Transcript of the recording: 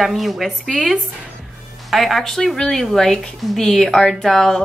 Demi Wispies. I actually really like the Ardell